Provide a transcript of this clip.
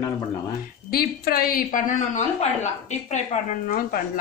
பண்ணலாமா? Deep fry பண்ணணும்னாலும் பண்ணலாம், deep fry பண்ணணும்னாலும் பண்ணலாம்.